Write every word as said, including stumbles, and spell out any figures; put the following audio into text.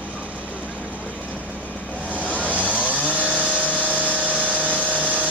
(no speech)